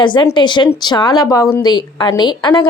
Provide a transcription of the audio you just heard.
Presentation చాలా బాగుంది అని అనగా.